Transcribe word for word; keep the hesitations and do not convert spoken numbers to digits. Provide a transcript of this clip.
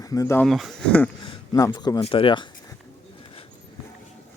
Недавно нам в коментарях.